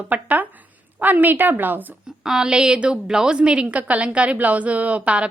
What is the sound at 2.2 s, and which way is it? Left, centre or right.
A woman's voice, centre.